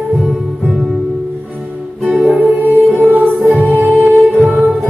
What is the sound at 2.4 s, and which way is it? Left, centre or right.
Music, right.